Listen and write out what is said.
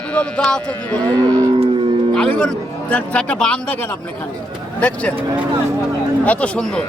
গরু যা আছে দিব। গাভী গরু চারটা বান দেখেন আপনি খালি, দেখছেন এত সুন্দর।